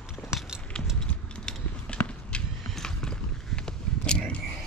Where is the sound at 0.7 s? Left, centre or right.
Left.